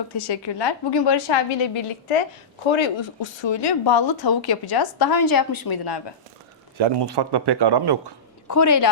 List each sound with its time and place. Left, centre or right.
0.1 s a woman's voice: left
2.6 s speech: left
6.7 s a man's voice: right
8.4 s a woman's voice: left